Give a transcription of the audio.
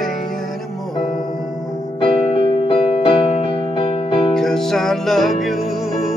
Anymore. 'Cause I love you.